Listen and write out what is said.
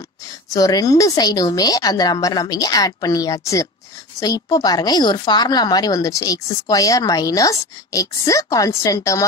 So ரெண்டு சைடுமே அந்த நம்பர் நம்ம இங்கே ஆட் பண்ணியாச்சு. ஸோ இப்போ பாருங்க, இது ஒரு ஃபார்முலா மாதிரி வந்துருச்சு. X square minus x constant term.